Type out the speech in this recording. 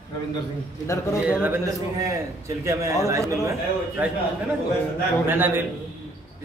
रविंदर सिंह। इधर करो। रविंदर सिंह है चिलकिया में राइस मिल में, राइस मिल है ना, मैदा मिल।